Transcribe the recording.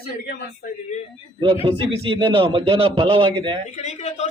ಇವಾಗ ಬಿಸಿ ಬಿಸಿ ಇನ್ನೇನು ಮಧ್ಯಾಹ್ನ ಪಲಾವ್ ಆಗಿದೆ.